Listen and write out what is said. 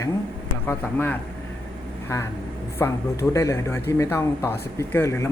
งเราก็สามารถ ผ่านหูฟังบลูทูธได้เลย โดยที่ไม่ต้องต่อ speaker หรือลำ